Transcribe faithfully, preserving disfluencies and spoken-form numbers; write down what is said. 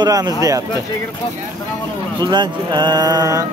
Ko'ramiz deyapti. Puldan.